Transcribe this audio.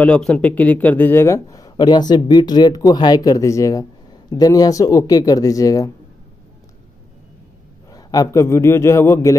वाले ऑप्शन पे क्लिक कर दीजिएगा और यहाँ से बीट रेट को हाई कर दीजिएगा। Then यहाँ से ओके कर दीजिएगा। आपका वीडियो जो है वो।